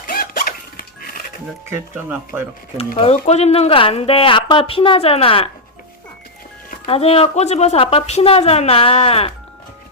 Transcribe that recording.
이렇게 했잖아, 아빠 이렇게. 네가. 얼굴 꼬집는 거 안 돼. 아빠 피나잖아. 아정이가 꼬집어서 아빠 피나잖아.